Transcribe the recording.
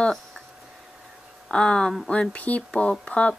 When people